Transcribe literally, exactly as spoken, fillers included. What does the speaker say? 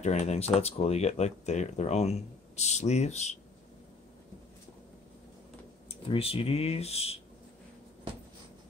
Or anything, so that's cool. You get like their, their own sleeves. Three C Ds.